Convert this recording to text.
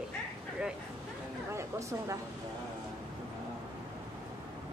Right. Banyak kosong dah.